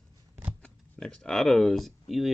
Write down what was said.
Next auto is Eli.